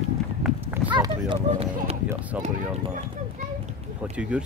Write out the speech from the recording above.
Ya sabır ya Allah, ya sabır ya Allah. Patiyi gör.